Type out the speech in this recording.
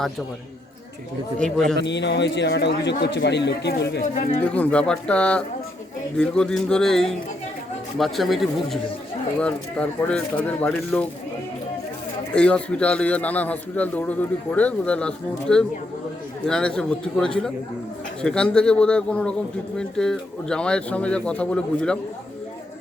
সাহায্য করে। এই পর্যন্ত। নিয়ে নেওয়া হয়েছে এরকম একটা অভিযোগ করছে বাড়ির লোক, কি বলবে? দেখুন, ব্যাপারটা দীর্ঘদিন ধরে এই বাচ্চা মেয়েটি ভুগছিলেন। এবার তারপরে তাদের বাড়ির লোক এই হসপিটাল, এই নানান হসপিটাল দৌড়োদৌড়ি করে বোধহয় লাস্ট মুহূর্তে এনআরএসে ভর্তি করেছিল। সেখান থেকে বোধহয় কোনো রকম ট্রিটমেন্টে ওর জামাইয়ের সঙ্গে যা কথা বলে বুঝলাম।